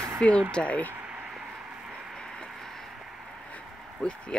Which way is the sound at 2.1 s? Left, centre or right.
Centre.